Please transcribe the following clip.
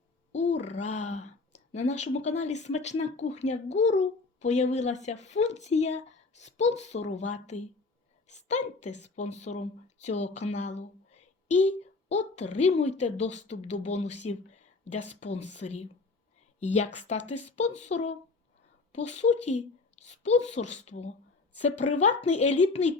Ура! На нашому каналі Смачна кухня Гуру появилася функція спонсорувати. Станьте спонсором цього каналу і отримуйте доступ до бонусів для спонсорів. Як стати спонсором? По суті, спонсорство – це приватний елітний